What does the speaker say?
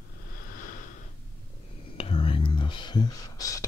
During the fifth